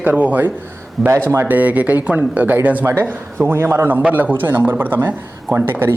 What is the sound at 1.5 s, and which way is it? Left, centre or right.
Speech, right.